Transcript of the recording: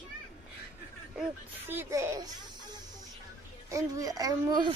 And see this. And we are moving.